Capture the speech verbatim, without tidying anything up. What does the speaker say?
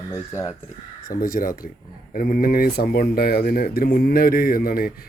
സംഭവിച്ച രാത്രി. സംഭവിച്ച രാത്രി. അതിന് മുന്നേ ഇങ്ങനെ ഈ സംഭവം ഉണ്ടായ, അതിന് ഇതിന് മുന്നേ ഒരു എന്താണ്?